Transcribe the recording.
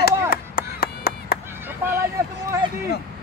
Awas. Kepalanya semua Hedi.